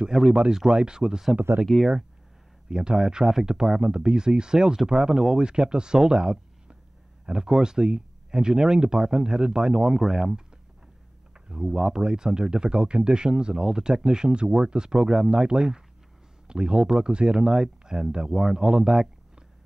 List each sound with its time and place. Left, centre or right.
0.1 s speech: centre
1.7 s speech: centre
2.7 s speech: centre
11.3 s a sound: centre
11.7 s speech: centre